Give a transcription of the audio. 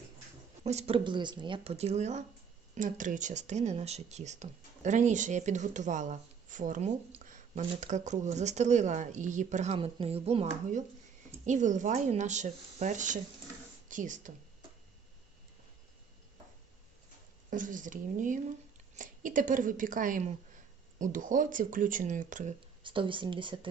Ось приблизно я поділила на три частини наше тісто. Раніше я підготувала форму, у мене така кругла, застелила її пергаментною бумагою і виливаю наше перше тісто. Розрівнюємо. І тепер випікаємо у духовці, включеною при 180.